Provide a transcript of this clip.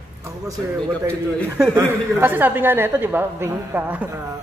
Ako kasi what I really Kasi sabi nga neto, di ba, vain ka.